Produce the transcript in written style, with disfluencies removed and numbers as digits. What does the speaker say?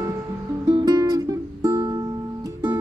(no speech)